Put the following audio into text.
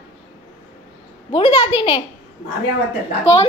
बूढ़ी दादी ने? कौन?